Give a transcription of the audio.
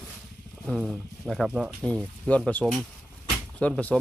นะครับเนาะนี่ส่วนผสม